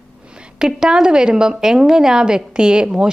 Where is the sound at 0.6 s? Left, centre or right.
Centre.